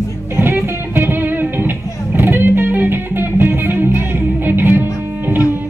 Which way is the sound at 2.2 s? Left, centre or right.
Right.